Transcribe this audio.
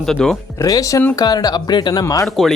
Ration card update ಅನ್ನ ಮಾಡ್ಕೊಳ್ಳಿ.